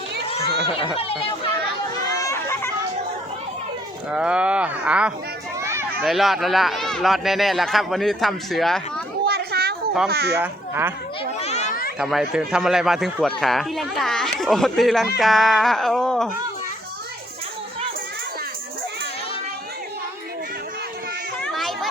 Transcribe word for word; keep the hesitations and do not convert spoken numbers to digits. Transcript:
เออเอา ได้รอดแล้วล่ะ รอดแน่ๆแล้วครับ วันนี้ถ้ำเสือ ปวดขา ท้องเสือฮะ ทำไมถึงทำอะไรมาถึงปวดขา ตีลังกา โอ้ตีลังกา โอ้ ไป